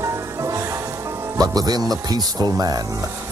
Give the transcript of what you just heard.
But within the peaceful man,